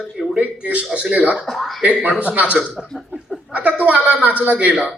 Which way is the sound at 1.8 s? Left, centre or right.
Right.